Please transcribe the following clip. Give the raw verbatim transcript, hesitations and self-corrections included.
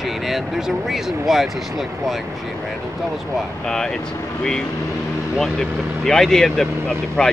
And there's a reason why it's a slick flying machine, Randall. Tell us why. Uh, it's we want the, the, the idea of the of the project.